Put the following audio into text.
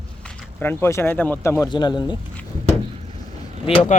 Front position అయితే మొత్తం original ఉంది. ఇది ఒక.